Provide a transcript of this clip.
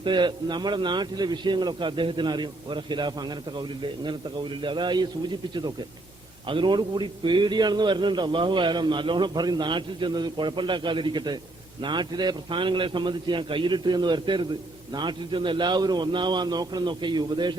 നമ്മുടെ നാട്ടിലെ വിഷയങ്ങളൊക്കെ അദ്ദേഹത്തിന് അറിയാം. ഓരോ ഖിലാഫ്, അങ്ങനത്തെ കൗലില്ലേ, ഇങ്ങനത്തെ കൗലില്ലേ, അതാ ഈ സൂചിപ്പിച്ചതൊക്കെ. അതിനോടുകൂടി പേടിയാണെന്ന് വരുന്നുണ്ട്. അള്ളാഹു ആയാലും നല്ലോണം പറയും, നാട്ടിൽ ചെന്നത് കുഴപ്പമുണ്ടാക്കാതിരിക്കട്ടെ, നാട്ടിലെ പ്രസ്ഥാനങ്ങളെ സംബന്ധിച്ച് ഞാൻ കയ്യിലിട്ട് എന്ന് വരുത്തരുത്, നാട്ടിൽ ചെന്ന് എല്ലാവരും ഒന്നാവാൻ നോക്കണം എന്നൊക്കെ ഈ ഉപദേശം.